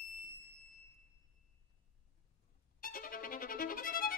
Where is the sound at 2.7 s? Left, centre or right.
Left.